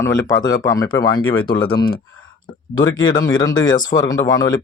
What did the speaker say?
வான்வெளி பாதுகாப்பு அமைப்பை வாங்கி வைத்துள்ளது. துருக்கியிடம் 2 S-400 வான்வெளி.